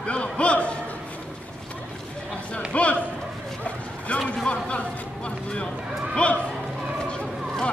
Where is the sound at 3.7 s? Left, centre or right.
Left.